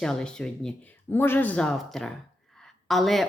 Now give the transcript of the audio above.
Сьогодні, може, завтра. Але